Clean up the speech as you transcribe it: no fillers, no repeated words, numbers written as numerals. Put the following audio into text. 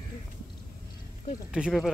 Tissue paper.